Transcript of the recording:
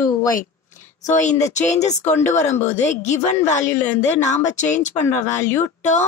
2y. So இந்த changes கொண்டு வரும்போது கிவன் வேல்யூலேருந்து நாம் சேஞ்ச் பண்ணுற வேல்யூ டேர்ம்.